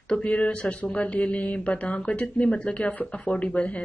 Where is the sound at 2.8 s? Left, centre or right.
Left.